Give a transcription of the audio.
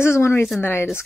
This is one reason that I